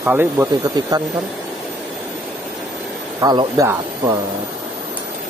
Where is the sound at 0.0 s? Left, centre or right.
Centre.